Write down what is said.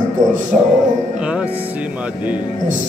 Ασήμαντη.